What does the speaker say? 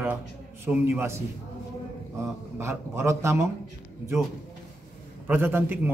सोम निवासी भरत तामाङ जो प्रजातान्त्रिक।